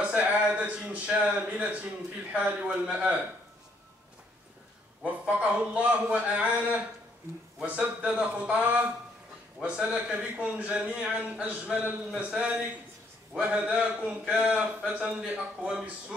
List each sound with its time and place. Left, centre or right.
0.0 s a sound: centre
1.4 s a man's voice: centre
5.3 s a man's voice: centre